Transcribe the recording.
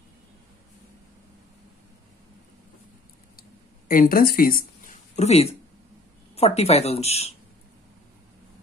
Entrance fees rupees 45,000.